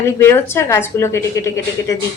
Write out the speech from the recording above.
খালি বেরোচ্ছে আর গাছগুলো কেটে কেটে কেটে কেটে দিচ্ছে।